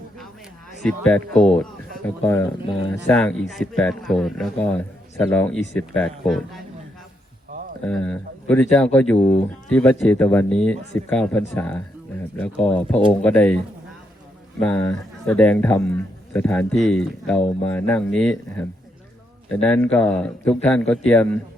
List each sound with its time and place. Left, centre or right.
0.8 s speech: centre
7.9 s speech: centre
14.6 s speech: centre
19.5 s speech: centre